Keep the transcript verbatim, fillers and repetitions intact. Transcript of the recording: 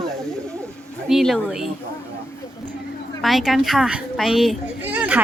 นี่เลย ไปกันค่ะ ไป ถ่าย